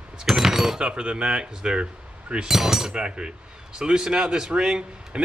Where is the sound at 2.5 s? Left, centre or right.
Centre.